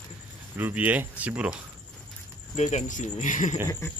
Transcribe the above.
루비의 집으로. They can see me.